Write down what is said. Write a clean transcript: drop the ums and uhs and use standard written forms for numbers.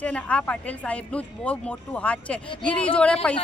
છે ને આ પાટીલ સાહેબનું જ બહુ મોટું હાથ છે. ગીરી જોડે પૈસા.